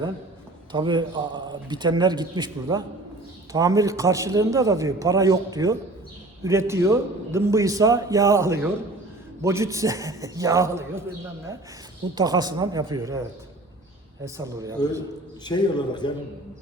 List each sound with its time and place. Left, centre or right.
0.7 s a man's voice: centre
12.1 s a man's voice: centre
14.3 s a man's voice: centre
15.4 s a man's voice: centre